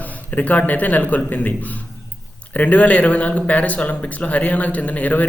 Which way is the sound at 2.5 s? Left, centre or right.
Left.